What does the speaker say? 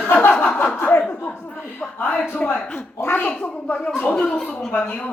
걔도 독서 공방. 아유 좋아요. 다 독서 공방이요. 저도 독서 공방이요.